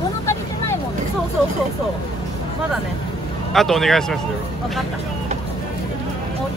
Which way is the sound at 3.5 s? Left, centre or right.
Centre.